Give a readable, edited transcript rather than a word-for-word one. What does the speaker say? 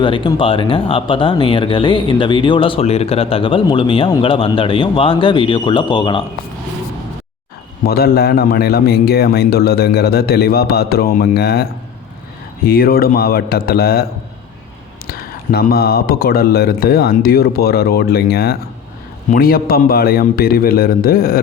வரைக்கும் பாருங்கள். அப்போ தான் நேயர்களே இந்த வீடியோவில் சொல்லியிருக்கிற தகவல் முழுமையாக உங்களை வந்தடையும். வாங்க வீடியோக்குள்ளே போகலாம். முதல்ல நம்ம நிலம் எங்கே அமைந்துள்ளதுங்கிறத தெளிவாக பார்த்துருவோமுங்க. ஈரோடு மாவட்டத்தில் நம்ம ஆப்புக்கொடல்லிருந்து அந்தியூர் போகிற ரோட்லைங்க, முனியப்பம்பாளையம் பிரிவிலிருந்து.